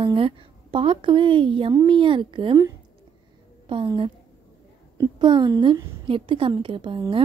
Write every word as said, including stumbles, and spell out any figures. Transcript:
பார்க்கவே யம்மியாக இருக்குது பாருங்க. இப்போ வந்து எடுத்து காமிக்கிற பாருங்க.